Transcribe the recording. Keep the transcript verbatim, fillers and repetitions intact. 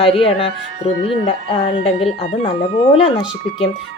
കാര്യമാണ്. കൃമി ഉണ്ട ഉണ്ടെങ്കിൽ അത് നല്ലപോലെ നശിപ്പിക്കും.